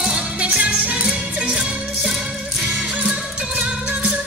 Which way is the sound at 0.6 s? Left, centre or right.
Right.